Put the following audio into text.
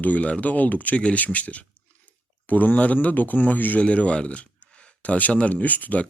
Duyuları da oldukça gelişmiştir. Burunlarında dokunma hücreleri vardır. Tavşanların üst dudak.